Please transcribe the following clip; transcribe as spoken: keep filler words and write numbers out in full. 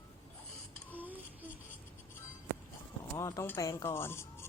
อ๋อ ต้องแปลงก่อน